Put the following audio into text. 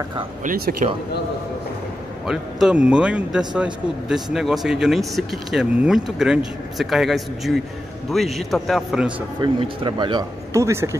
Cá. Olha isso aqui, ó. Olha o tamanho desse negócio aqui, que eu nem sei o que que é. Muito grande. Pra você carregar isso do Egito até a França. Foi muito trabalho, ó. Tudo isso aqui.